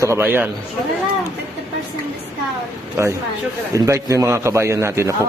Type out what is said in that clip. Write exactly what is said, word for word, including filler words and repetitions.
Kabayan. Wala lang, fifty percent discount. Ay, invite yung mga kabayan natin na.